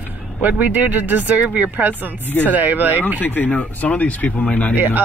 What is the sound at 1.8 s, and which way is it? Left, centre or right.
Speech, right.